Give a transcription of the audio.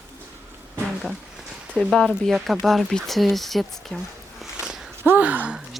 Mega. Ty Barbie, jaka Barbie, ty z dzieckiem.